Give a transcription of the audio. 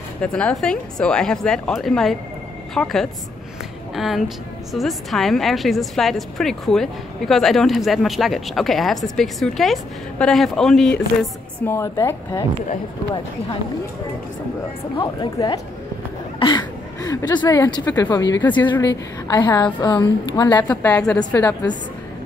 That's another thing. So I have that all in my pockets. And so this time, actually, this flight is pretty cool because I don't have that much luggage. Okay, I have this big suitcase, but I have only this small backpack that I have right behind me, somewhere, somehow like that. Which is very untypical for me because usually I have one laptop bag that is filled up with